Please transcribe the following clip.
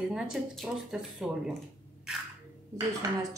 Значит, просто с солью. Здесь у нас